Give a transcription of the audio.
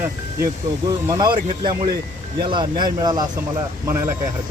हे मनावर घेतल्यामुळे याला न्याय मिळाला असं मला म्हणायला काही हरकत.